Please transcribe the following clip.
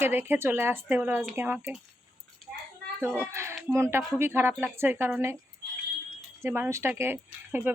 রেখে চলে আসতে হলো আজকে আমাকে। তো মনটা খুবই খারাপ লাগছে এই কারণে যে মানুষটাকে এভাবে।